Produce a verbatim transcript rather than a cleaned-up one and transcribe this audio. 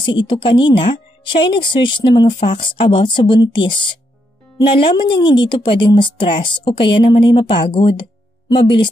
Ito kanina, siya ay nag-search ng mga facts about sa buntis. Nalaman niyang hindi ito pwedeng ma-stress o kaya naman ay mapagod. Mabilis.